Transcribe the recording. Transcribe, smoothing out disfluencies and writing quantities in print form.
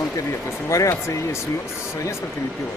Две. То есть вариации есть с несколькими пилами.